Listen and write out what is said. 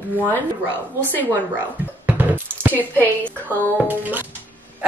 One row. We'll say one row. Toothpaste, comb.